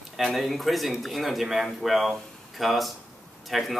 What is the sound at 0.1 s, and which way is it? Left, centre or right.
A man's voice, centre.